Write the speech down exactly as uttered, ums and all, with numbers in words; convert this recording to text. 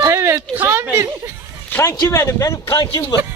Evet, tam bir Kanki benim, benim kankim bu.